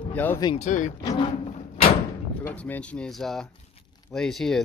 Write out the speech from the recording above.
The other thing too, I forgot to mention is these here.